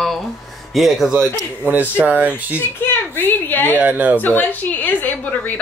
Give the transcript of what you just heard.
Yeah, because like when it's time, she's... She can't read yet. Yeah, I know. So when she is able to read,